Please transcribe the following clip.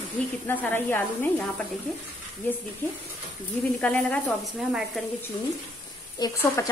घी कितना सारा ये आलू में, यहाँ पर देखिए, ये देखिए घी भी निकलने लगा। तो अब इसमें हम ऐड करेंगे चीनी। 150।